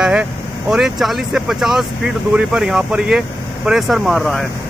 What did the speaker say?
है और ये 40 से 50 फीट दूरी पर यहाँ पर ये प्रेशर मार रहा है।